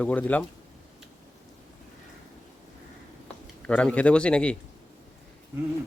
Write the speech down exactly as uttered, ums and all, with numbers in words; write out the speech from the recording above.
করে দিলাম। এবার আমি খেতে বসি নাকি? হুম।